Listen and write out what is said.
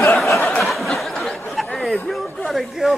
Hey, if you're gonna kill